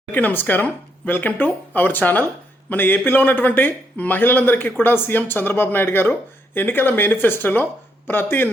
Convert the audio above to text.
అందరికీ నమస్కారం. Welcome to our channel. మన ఏపీలో ఉన్నటువంటి మహిళలందరికీ కూడా సీఎం చంద్రబాబు నాయుడు గారు ఎన్నికల మేనిఫెస్టోలో ప్రతి